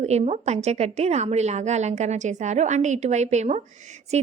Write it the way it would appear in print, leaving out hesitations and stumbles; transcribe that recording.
ఏమో పంచె కట్టి రాముడిలాగా అలంకరణ చేశారు. అండ్ ఇటువైపు ఏమో.